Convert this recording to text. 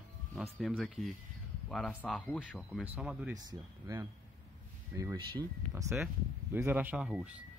Nós temos aqui o araçá roxo, ó, começou a amadurecer, ó, tá vendo? Meio roxinho, tá certo? Dois araçá roxos.